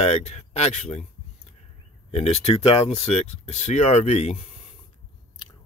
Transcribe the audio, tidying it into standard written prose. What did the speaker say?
Actually, in this 2006 CR-V.